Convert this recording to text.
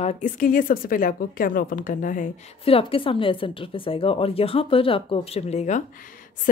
इसके लिए सबसे पहले आपको कैमरा ओपन करना है, फिर आपके सामने ऐसा इंटरफेस आएगा और यहाँ पर आपको ऑप्शन मिलेगा।